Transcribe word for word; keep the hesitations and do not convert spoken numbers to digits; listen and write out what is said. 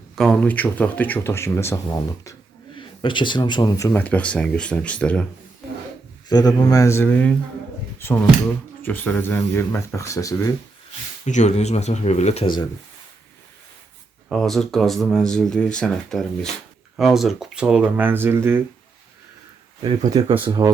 Qanuni iki otaqdır, iki otaq kimi də saxlanılıbdır. Və keçirəm sonuncu mətbəx hissəni göstərim sizlərə. Və də bu mənzilin sonuncu göstərəcəyim yer mətbəx hissəsidir. Bu gördüyünüz mətbəx mebeli təzədir. Hazır qazlı mənzildir, sənədlərimiz. Hazır kupçalı da mənzildir. Yəni ipotekası hazır.